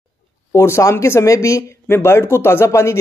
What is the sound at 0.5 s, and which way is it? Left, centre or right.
Speech, left.